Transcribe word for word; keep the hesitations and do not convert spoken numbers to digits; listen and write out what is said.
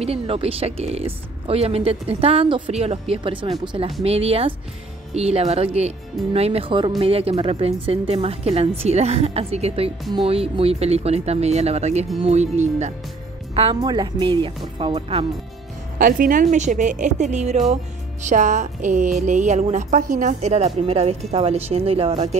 Miren lo bella que es. Obviamente me está dando frío los pies, por eso me puse las medias. Y la verdad que no hay mejor media que me represente más que la ansiedad. Así que estoy muy, muy feliz con esta media. La verdad que es muy linda. Amo las medias, por favor, amo. Al final me llevé este libro. Ya eh, leí algunas páginas. Era la primera vez que estaba leyendo y la verdad que